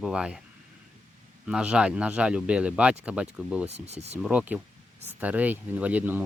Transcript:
Буває. На жаль, убили батька, батьку було 77 років, старий, в інвалідному.